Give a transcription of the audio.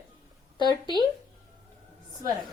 13 ಸ್ವರಗಳು.